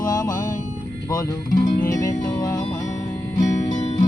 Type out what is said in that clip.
আমায়, বলো নেবে তো আমায়।